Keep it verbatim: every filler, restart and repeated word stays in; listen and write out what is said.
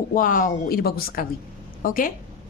Wow, ini bagus sekali. Oke?